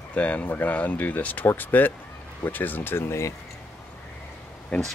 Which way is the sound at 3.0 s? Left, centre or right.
Left.